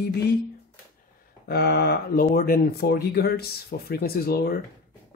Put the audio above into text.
dB, lower than 4 gigahertz for frequencies lower.